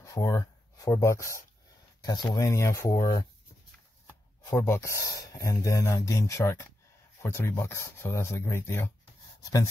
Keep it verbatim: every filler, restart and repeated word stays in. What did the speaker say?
For four bucks. Castlevania for four bucks, and then uh, Game Shark for three bucks. So that's a great deal. Spent.